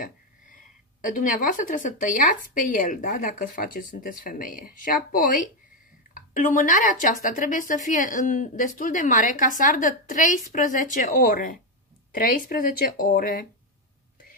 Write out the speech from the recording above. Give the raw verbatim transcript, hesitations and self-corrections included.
Dumneavoastră trebuie să tăiați pe el, da? Dacă faceți, sunteți femeie. Și apoi, lumânarea aceasta trebuie să fie în, destul de mare ca să ardă treisprezece ore. treisprezece ore.